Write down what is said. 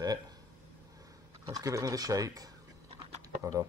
Let's give it another shake. Hold on.